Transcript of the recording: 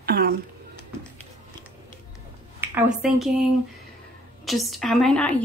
I was thinking just I might not